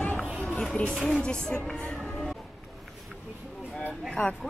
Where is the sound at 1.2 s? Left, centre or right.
Centre.